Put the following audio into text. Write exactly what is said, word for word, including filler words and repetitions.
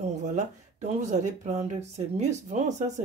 Donc voilà, donc vous allez prendre, c'est mieux, vraiment ça c'est.